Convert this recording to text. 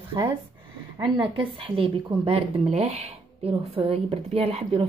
Fraise. عندنا كاس حليب يكون بارد مليح، ديروه في يبرد bien لحد ديروه.